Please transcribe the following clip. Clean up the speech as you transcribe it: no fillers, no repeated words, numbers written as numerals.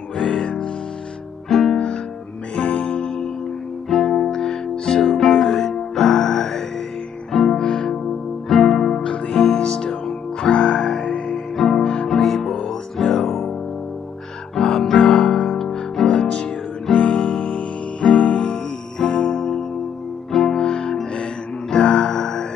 With me. So goodbye. Please don't cry. We both know I'm not what you need. And I.